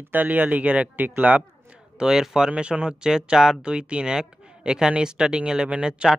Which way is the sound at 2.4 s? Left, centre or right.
Right.